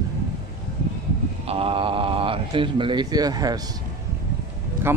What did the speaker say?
Since Malaysia has come